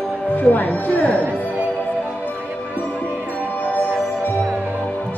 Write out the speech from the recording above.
转正。